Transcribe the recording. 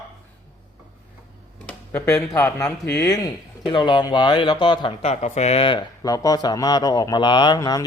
จะเป็นถาดน้ำทิ้งที่เรารองไว้แล้วก็ถังกากกาแฟ เราก็สามารถเอาออกมาล้างน้ำ